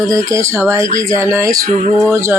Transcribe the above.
ওদেরকে সবাইকে জানাই শুভ।